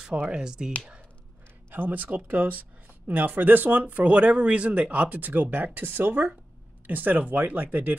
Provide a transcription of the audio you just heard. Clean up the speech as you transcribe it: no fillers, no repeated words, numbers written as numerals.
As far as the helmet sculpt goes. Now for this one, for whatever reason, they opted to go back to silver instead of white like they did.